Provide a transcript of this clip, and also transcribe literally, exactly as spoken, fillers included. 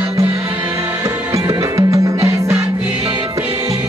Des sacrifices.